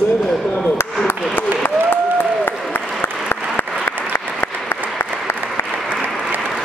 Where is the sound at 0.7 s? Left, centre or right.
Left.